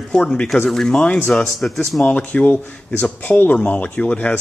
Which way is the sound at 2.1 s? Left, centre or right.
Centre.